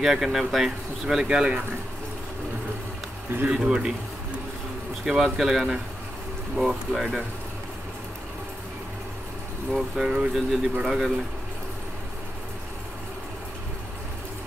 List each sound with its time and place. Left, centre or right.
0.0 s speech: centre
3.4 s speech: centre
5.0 s speech: centre
9.7 s speech: centre
10.0 s speech: centre
10.3 s speech: centre